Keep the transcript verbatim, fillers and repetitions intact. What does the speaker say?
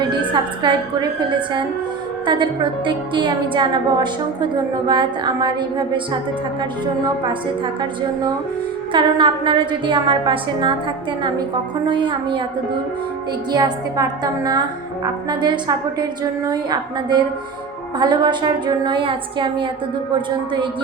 Already subscribe করে ফেলেছেন, তাদের প্রত্যেককেই আমি জানাবো অসংখ্য ধন্যবাদ আমার এইভাবে সাথে থাকার জন্য, পাশে থাকার জন্য। কারণ আপনারা যদি আমার পাশে না থাকতেন, আমি কখনোই আমি এত দূর এগিয়ে আসতে পারতাম না। আপনাদের সাপোর্টের জন্যই, আপনাদের ভালোবাসার জন্যই আজকে আমি এত দূর পর্যন্ত এগিয়ে।